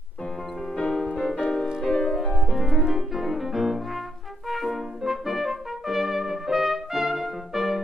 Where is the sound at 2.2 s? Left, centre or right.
Centre.